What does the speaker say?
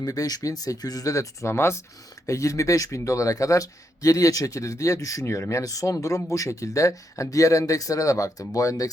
25.800'de de tutunamaz ve 25.000 dolara kadar geriye çekilir diye düşünüyorum. Yani son durum bu şekilde. Yani diğer endekslere de baktım. Bu endeks